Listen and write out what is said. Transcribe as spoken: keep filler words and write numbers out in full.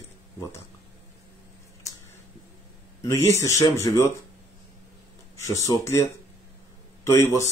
Вот так. Но если Шем живет шестьсот лет, то его